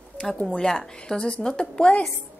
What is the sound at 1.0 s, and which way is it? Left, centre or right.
Speech, left.